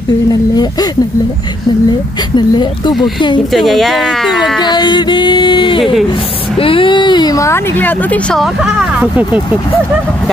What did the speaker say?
เออ นั่นแหละ นั่นแหละ นั่นแหละ นั่นแหละ ตัวบักใหญ่ ตัวใหญ่อะ ตัวบักใหญ่นี่ เอ้ย มาอีกแล้ว ตัวที่สองค่ะ